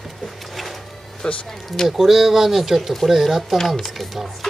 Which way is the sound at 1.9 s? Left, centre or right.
Centre.